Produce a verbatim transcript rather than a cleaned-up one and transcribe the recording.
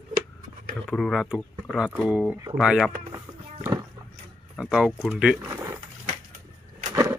Berburu ratu ratu rayap atau gundik.